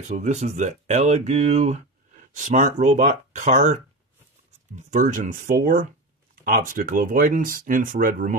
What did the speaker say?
So this is the Elegoo Smart Robot Car version 4, obstacle avoidance, infrared remote.